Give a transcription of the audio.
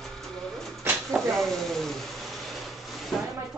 Good job. Yay. Dynamite.